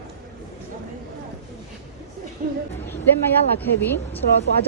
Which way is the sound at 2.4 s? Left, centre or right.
Right.